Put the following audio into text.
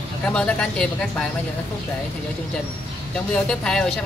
Cảm ơn tất cả anh chị và các bạn đã dành ít phút để theo dõi chương trình. Trong video tiếp theo, Chef.